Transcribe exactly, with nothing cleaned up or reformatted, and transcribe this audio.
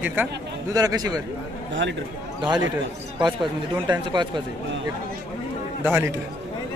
का दुधाला कशी बर? दहा लिटर. दहा लिटर, पाच पाच, म्हणजे दोन टाइमचं पाच पाच आहे. एक दहा लिटर.